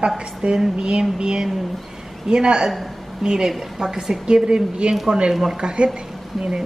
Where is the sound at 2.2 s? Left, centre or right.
Right.